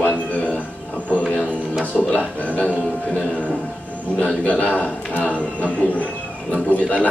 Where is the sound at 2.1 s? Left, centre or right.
Left.